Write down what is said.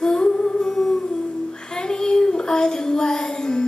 Ooh, honey, you are the one.